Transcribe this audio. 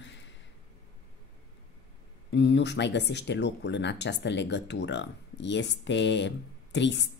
Nu-și mai găsește locul în această legătură. Este trist.